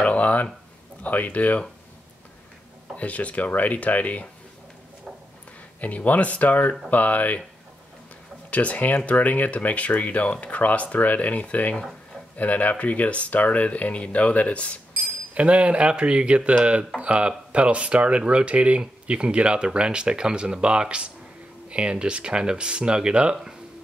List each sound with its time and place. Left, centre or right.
0.0 s a sound: left
1.0 s speech: left
3.0 s speech: left
5.8 s speech: left
8.5 s speech: left
15.3 s speech: right